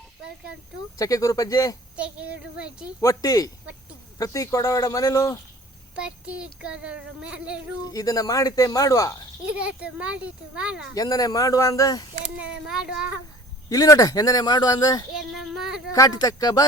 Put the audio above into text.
Welcome to ಚಕ್ಕೆ ಗುರುಪಜ್ಜಿ. ಚಕ್ಕೆ ಬಜ್ಜಿ. ಒಟ್ಟಿ. ಒಟ್ಟಿ. ಪ್ರತಿ ಕೊಡವಡ ಮನೇಲು. ಪಟ್ಟಿ ಕೊಡೋರ ಮೇಲೆರು. ಇದನ್ನ ಮಾಡಿತೆ ಮಾಡುವ. ಇದನ್ನು ಮಾಡಿತು ಮಾಡ. ಎಂದನೆ ಮಾಡುವ ಅಂದ. ಎನ್ನ ಮಾಡುವ. ಇಲ್ಲಿ ನೋಟ, ಎಂದನೆ ಮಾಡುವ ಅಂದ. ಎನ್ನ ಮಾಡುವ. ಕಾಟಿ ತಕ್ಕ ಬ.